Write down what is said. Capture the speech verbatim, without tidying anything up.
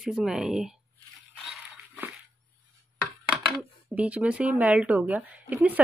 में है ये, बीच में से ये मेल्ट हो गया। इतनी।